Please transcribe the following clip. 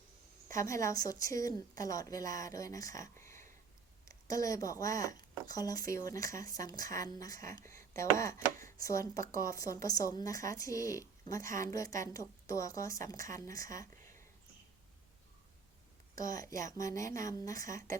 ทำให้เราสดชื่นตลอดเวลาด้วยนะคะ ก็เลยบอกว่าคลอโรฟิลนะคะสำคัญนะคะ แต่ว่าส่วนประกอบส่วนผสมนะคะที่มาทานด้วยกันทุกตัวก็สำคัญนะคะ ก็อยากมาแนะนำนะคะแต่